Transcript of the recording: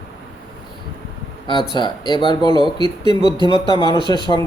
আচ্ছা, এবার বলো, কৃত্রিম বুদ্ধিমত্তা মানুষের সঙ্গে।